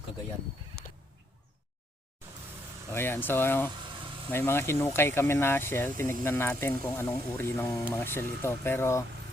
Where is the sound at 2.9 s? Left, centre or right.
Centre.